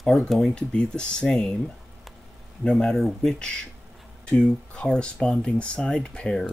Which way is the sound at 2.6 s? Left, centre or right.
Centre.